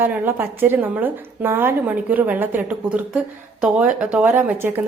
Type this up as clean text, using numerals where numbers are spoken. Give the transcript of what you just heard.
അതിനുള്ള പച്ചരി നമ്മൾ 4 മണിക്കൂർ വെള്ളത്തിലിട്ട് കുതിർത്ത് തോരാൻ വെച്ചേക്കുന്ന.